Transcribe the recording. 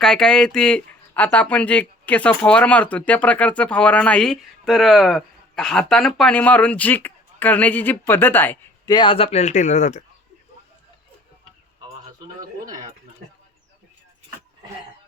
काय काय ते आता आपण जे केसावर फवारा मारतो त्या प्रकारचं फवारा नाही, तर हातानं पाणी मारून जी करण्याची जी पद्धत आहे ते आज आपल्याला टेलर जातं. हसू नका, कोण आहे आत?